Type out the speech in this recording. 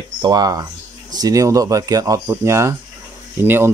Toa. Sini untuk bagian outputnya. Ini.